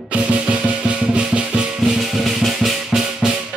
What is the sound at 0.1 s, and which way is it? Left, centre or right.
Music, right.